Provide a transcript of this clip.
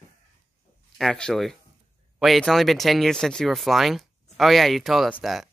Actually. Wait, it's only been 10 years since you were flying? Oh yeah, you told us that.